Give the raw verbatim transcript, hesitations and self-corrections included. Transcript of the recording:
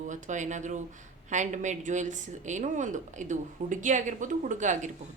ಅಥವಾ ಏನಾದರೂ hand made jewels ಏನೋ ಒಂದು. ಇದು ಹುಡುಗಿ ಆಗಿರ್ಬೋದು, ಹುಡುಗ ಆಗಿರಬಹುದು.